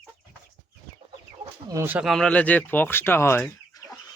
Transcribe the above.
মশা কামড়ালে যে পক্সটা হয়।